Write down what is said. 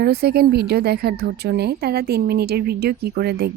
15 second video দেখার ধৈর্য নেই, তারা 3 মিনিটের ভিডিও কি করে দেখবে?